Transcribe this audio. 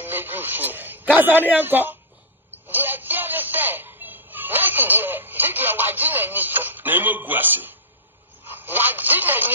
Mɛduru fie. Kasa ne yɛnkɔ. Deɛ ɛteɛ ne sɛ, Mercy deɛ, gye deɛ wagye n'ani so. Na emu agu ase. Wagye n'ani.